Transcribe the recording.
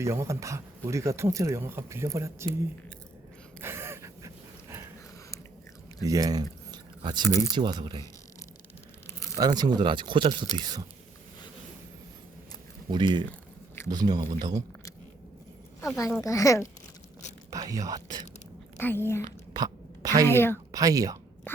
영화관 다 우리가 통째로 영화관 빌려버렸지. 이게 아침에 일찍 와서 그래. 다른 친구들 아직 코 잘 수도 있어. 우리 무슨 영화 본다고? 방금. 파이어 하트. 다이아. 파이어. 파이어.